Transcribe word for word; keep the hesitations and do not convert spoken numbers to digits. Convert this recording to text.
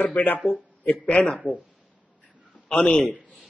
Pad આપો, એક pen આપો. અને